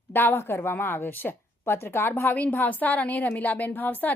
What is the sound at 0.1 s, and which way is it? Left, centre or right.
A woman's voice, left.